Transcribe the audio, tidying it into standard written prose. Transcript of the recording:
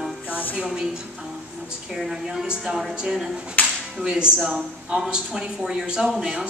God healed me. I was carrying our youngest daughter, Jenna, who is almost 24 years old now.